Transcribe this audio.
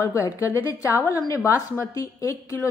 को ऐड कर देते। चावल हमने बासमती 1 किलो।